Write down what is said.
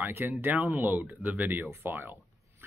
I can download the video file.